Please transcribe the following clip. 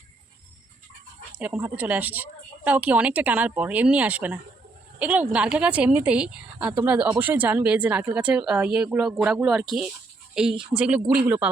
এরকম হাতে চলে আসছে, তাও কি অনেকটা টানার পর, এমনি আসবে না। এগুলো নারকেল গাছ এমনিতেই তোমরা অবশ্যই জানবে যে নারকেল গাছের ইয়েগুলো, গোড়াগুলো আর কি, এই যেগুলো গুঁড়িগুলো পাওয়া।